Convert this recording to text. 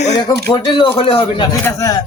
ওরকম কঠিন লোক হলে হবে না, ঠিক আছে?